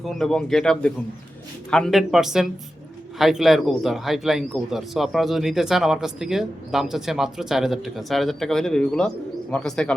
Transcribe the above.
দেখুন এবং get up দেখুন, 100% হাই ফ্লায়ার কবুতর, হাই ফ্লাইং কবুতর। সো আপনারা যদি নিতে চান আমার কাছ থেকে, দাম চাচ্ছে মাত্র 4000 টাকা। 4000 টাকা হলে বেবিগুলো আমার কাছ থেকে।